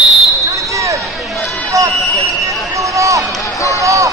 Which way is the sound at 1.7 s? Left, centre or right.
Right.